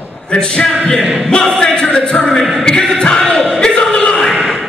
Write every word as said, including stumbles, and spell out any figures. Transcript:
The champion must enter the tournament because the title is on the line.